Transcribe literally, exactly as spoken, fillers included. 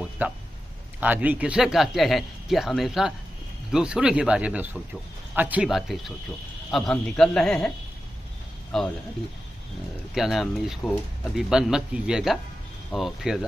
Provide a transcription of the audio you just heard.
तब आदमी किसे कहते हैं कि हमेशा दूसरों के बारे में सोचो, अच्छी बातें सोचो। अब हम निकल रहे हैं और अभी क्या नाम, इसको अभी बंद मत कीजिएगा और फिर।